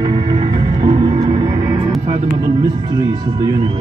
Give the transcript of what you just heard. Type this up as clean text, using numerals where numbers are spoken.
Unfathomable mysteries of the universe.